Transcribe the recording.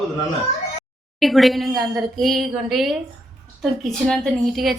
Good evening అందరికీ. ఇగోండి, మొత్తం కిచెన్ అంతా నీట్గా.